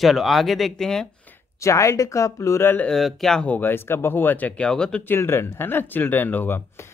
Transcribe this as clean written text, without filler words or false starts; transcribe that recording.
चलो आगे देखते हैं। चाइल्ड का प्लूरल क्या होगा, इसका बहुवाचक क्या होगा, तो चिल्ड्रन है ना, चिल्ड्रन होगा।